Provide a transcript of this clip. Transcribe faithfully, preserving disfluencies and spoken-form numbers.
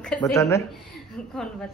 बता ना। कौन बता।